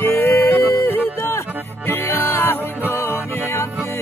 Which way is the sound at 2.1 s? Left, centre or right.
Left.